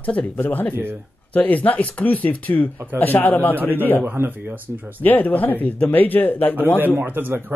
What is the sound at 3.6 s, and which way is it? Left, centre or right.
Speech, right.